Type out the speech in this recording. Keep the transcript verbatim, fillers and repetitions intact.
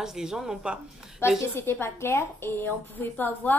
Les gens n'ont pas. Parce que c'était pas clair et on pouvait pas voir.